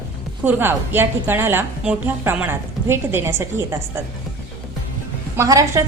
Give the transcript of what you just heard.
खुरगाव या ठिकाणाला मोठ्या प्रमाणात भेट देण्यासाठी येत असतात. महाराष्ट्रात.